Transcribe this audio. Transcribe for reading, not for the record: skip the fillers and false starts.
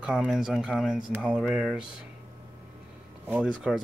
Commons, uncommons, and holo rares. All these cards.